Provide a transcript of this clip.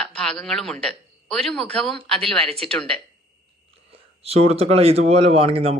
ഭാഗങ്ങളുമുണ്ട്. ഒരു മുഖവും അതിൽ വരച്ചിട്ടുണ്ട്. സുഹൃത്തുക്കളെ, ഇതുപോലെ വേണമെങ്കിൽ നമുക്ക്.